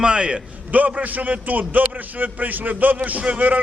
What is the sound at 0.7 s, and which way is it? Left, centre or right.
A man's voice, right.